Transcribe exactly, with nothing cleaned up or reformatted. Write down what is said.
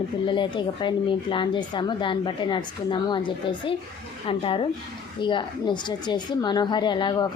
పిల్లలైతే ఇకపై మేము ప్లాన్ చేస్తాము, దాన్ని బట్టి నడుచుకుందాము అని చెప్పేసి అంటారు. ఇక నెక్స్ట్ వచ్చేసి మనోహరి ఎలాగో ఒక.